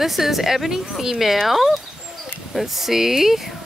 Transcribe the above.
This is Ebony female. Let's see.